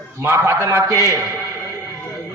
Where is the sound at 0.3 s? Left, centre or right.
Right.